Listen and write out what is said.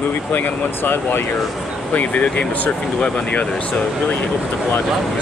Movie playing on one side while you're playing a video game or surfing the web on the other. So it really opens up a lot of different.